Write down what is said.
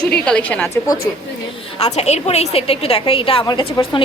চুড়ির collection আছে প্রচুর। আচ্ছা, এরপর এই সেটটা একটু দেখাই, এটা আমার কাছে পার্সোনালি।